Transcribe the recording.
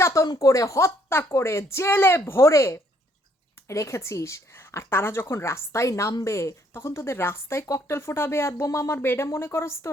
নির্যাতন করে, হত্যা করে, জেলে ভরে রেখেছিস। আর তারা যখন রাস্তায় নামবে তখন তোদের রাস্তায় ককটেল ফোটাবে আর বোমা মারবে, এটা মনে করস তো?